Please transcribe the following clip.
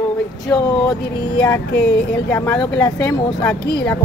Yo diría que el llamado que le hacemos aquí, la